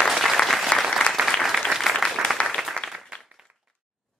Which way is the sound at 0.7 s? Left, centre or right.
Left.